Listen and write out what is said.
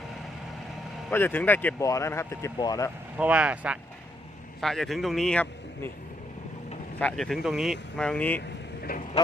ก็จะถึงได้เก็บบ่อแล้วนะครับ จะเก็บบ่อแล้ว เพราะว่าสระ จะถึงตรงนี้ครับ นี่ สระจะถึงตรงนี้มาตรงนี้